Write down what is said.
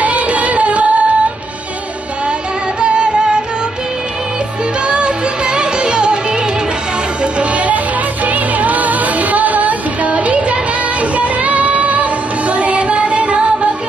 バラバラのピースをつなぐように、またここから始めよう。もう一人じゃないから、これまでの僕。